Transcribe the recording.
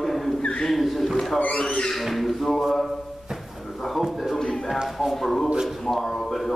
Who continues his recovery in Missoula. There's a hope that he'll be back home for a little bit tomorrow, but he'll